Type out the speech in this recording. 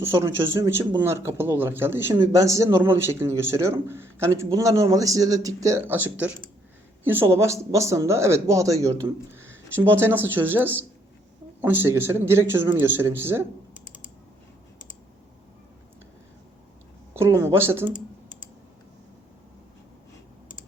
Bu sorunu çözdüğüm için bunlar kapalı olarak geldi. Şimdi ben size normal bir şeklini gösteriyorum. Yani bunlar normalde size de tikte açıktır. Install'a bastığımda evet, bu hatayı gördüm. Şimdi bu hatayı nasıl çözeceğiz? Onu size göstereyim. Direkt çözümünü göstereyim size. Kurulumu başlatın.